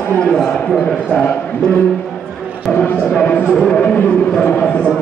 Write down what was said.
Nyanza akiwa katika lane. Tamatisha kwa mchezo huu wa pili kutoa nafasi kwa.